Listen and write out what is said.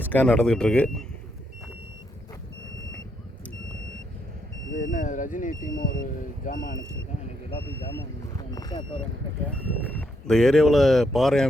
Scan நடந்துக்கிட்டு இருக்கு. இது என்ன ரஜினி டீம் ஒரு ஜாமான் அனுப்பிச்சிருக்கான். எனக்கு எல்லாத்துக்கும் ஜாமான் மச்சான் எப்போ வராங்க பார்த்தியா? இந்த ஏரியாவில் பாறை.